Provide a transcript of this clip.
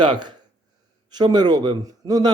Так, що ми робимо? Ну, нам